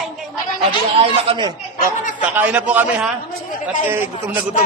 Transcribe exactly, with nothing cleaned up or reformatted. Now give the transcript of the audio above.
Ah, kakain na kami. O, kakain na po kami, ha? At eh, gutom na gutom.